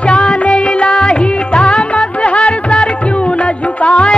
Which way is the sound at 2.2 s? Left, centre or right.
Left.